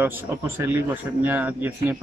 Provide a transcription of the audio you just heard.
Όπως σε λίγο σε μια διεθνή.